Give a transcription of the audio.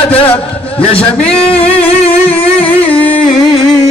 يا جميل.